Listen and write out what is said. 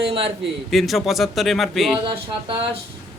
MRP. 375 MRP. 2027।